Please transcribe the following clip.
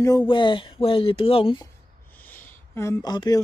Know where they belong, I'll be able